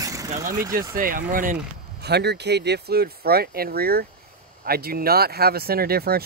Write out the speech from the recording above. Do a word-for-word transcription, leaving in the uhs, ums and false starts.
Now let me just say, I'm running one hundred K diff fluid front and rear. I do not have a center differential.